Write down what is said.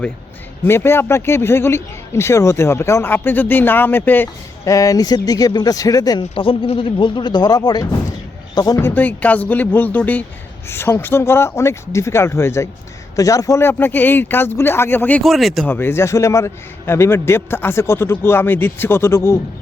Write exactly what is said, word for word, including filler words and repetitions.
মেপে আপনাকে বিষয়গুলি ইনশিওর হতে হবে, কারণ আপনি যদি না মেপে নিচের দিকে বিমটা ছেড়ে দেন, তখন কিন্তু যদি ভুল ত্রুটি ধরা পড়ে, তখন কিন্তু এই কাজগুলি ভুল ত্রুটি সংশোধন করা অনেক ডিফিকাল্ট হয়ে যায়। তো যার ফলে আপনাকে এই কাজগুলি আগে ভাগেই করে নিতে হবে যে আসলে আমার বিমের ডেপথ আছে কতটুকু, আমি দিচ্ছি কতটুকু।